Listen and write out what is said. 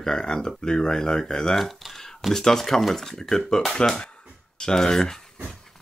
And the Blu-ray logo there. And this does come with a good booklet. So.